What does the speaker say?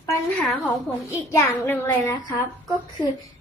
ปัญหาของผมอีกอย่างหนึ่งเลยนะครับ ก็คือ